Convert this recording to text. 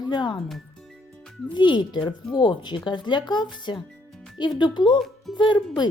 Глянув. Вітер вовчика злякався і в дупло верби.